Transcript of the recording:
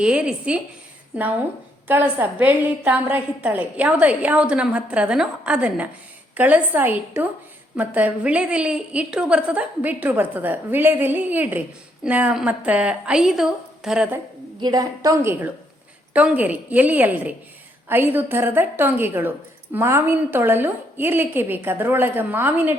ಏರಿಸಿ ನಾವು ಕಳಸ, ಬೆಳ್ಳಿ, ತಾಮ್ರ, ಹಿತ್ತಳೆ ಯಾವುದು ನಮ್ಮ ಹತ್ರ ಅದನೋ ಅದನ್ನು ಕಳಸ ಇಟ್ಟು, ಮತ್ತು ವಿಳೆದೆಲೆ ಇಟ್ಟರು ಬರ್ತದ, ಬಿಟ್ಟರು ಬರ್ತದ, ವಿಳೆದೆಲೆ ಇಡ್ರಿ. ಮತ್ತು 5 ಥರದ ಗಿಡ ಟೊಂಗೆಗಳು, ಟೊಂಗೆರಿ ಎಲಿ ಅಲ್ರಿ, 5 ಥರದ ಟೊಂಗೆಗಳು. ಮಾವಿನ ತೊಳಲು ಇರಲಿಕ್ಕೆ ಬೇಕು, ಅದರೊಳಗೆ ಮಾವಿನ.